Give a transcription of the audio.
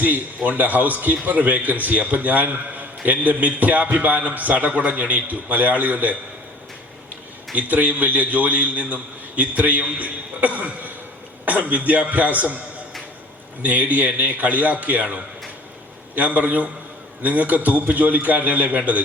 ഉണ്ട് house keeper vacancy. അപ്പം ഞാൻ എന്റെ മിഥ്യാഭിമാനം സടകുടഞ്ഞെണീറ്റു. മലയാളികളുടെ ഇത്രയും വലിയ ജോലിയിൽ നിന്നും ഇത്രയും വിദ്യാഭ്യാസം നേടിയ എന്നെ കളിയാക്കുകയാണോ? ഞാൻ പറഞ്ഞു, നിങ്ങൾക്ക് തൂപ്പ് ജോലിക്കാരനല്ലേ വേണ്ടത്?